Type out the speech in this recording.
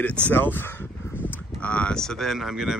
Itself. So then I'm gonna